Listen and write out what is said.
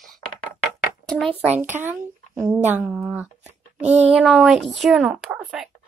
Can my friend come? Nah. You know what? You're not perfect.